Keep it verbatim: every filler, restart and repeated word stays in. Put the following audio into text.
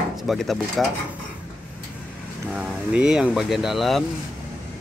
Coba kita buka. Nah, ini yang bagian dalam.